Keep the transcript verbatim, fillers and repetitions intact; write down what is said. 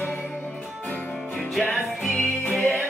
You just give.